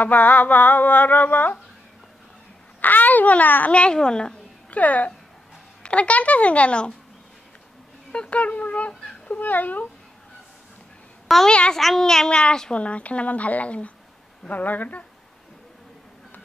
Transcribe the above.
বাবা বাবা। আসবো না, আমি আসবো না। কে? কেন কাঁদতেছেন কেন? কারণ তুমি আইও। আমি আসবো না, এখানে আমার ভালো লাগে না। ভালো লাগে না?